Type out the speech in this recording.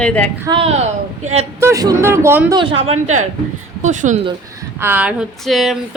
দেখাও, এত সুন্দর গন্ধ সাবানটার, খুব সুন্দর। আর হচ্ছে।